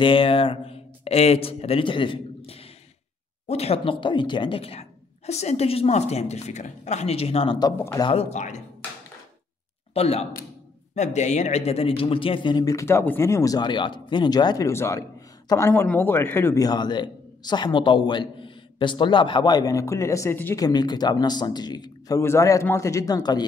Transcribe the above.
Their، it، هذا اللي تحذفه وتحط نقطة وينتهي عندك الحل. هسه انت جزء ما افتهمت الفكرة، راح نجي هنا نطبق على هذه القاعدة. طلاب، مبدئيا عندنا ذني الجملتين، اثنين بالكتاب واثنين وزاريات، اثنين جايات بالوزاري. طبعا هو الموضوع الحلو بهذا صح مطول، بس طلاب حبايب يعني كل الأسئلة تجيك من الكتاب نصا تجيك، فالوزاريات مالته جدا قليله.